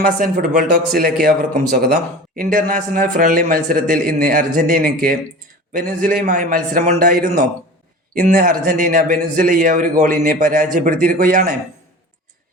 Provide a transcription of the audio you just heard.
MSN football ടോക്സിലേക്ക് അവർക്കും സ്വാഗതം. International friendly മത്സരത്തിൽ ഇന്ന് അർജന്റീനയ്ക്ക് വെനസ്വേലയുമായി മത്സരമുണ്ടായിരുന്നു. ഇന്ന് അർജന്റീന വെനസ്വേലയെ ഒരു ഗോളിന് പരാജയപ്പെടുത്തിയിരിക്കുകയാണ്.